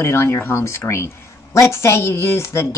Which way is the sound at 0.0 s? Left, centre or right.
Left.